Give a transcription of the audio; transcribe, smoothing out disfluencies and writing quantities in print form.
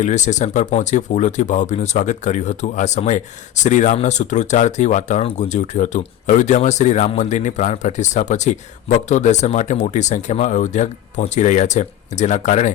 Railway station પર પહોંચી ફૂલોથી ભાવભીનું સ્વાગત કર્યું હતું. આ સમયે શ્રી રામના સૂત્રોચ્ચારથી વાતાવરણ ગુંજી ઉઠ્યું હતું. અયોધ્યામાં શ્રી રામ મંદિરની પ્રાણ પ્રતિષ્ઠા પછી ભક્તો દર્શન માટે મોટી સંખ્યામાં અયોધ્યા પહોંચી રહ્યા છે, જેના કારણે.